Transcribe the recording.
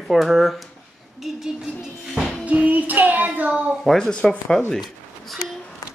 For her. Why is it so fuzzy?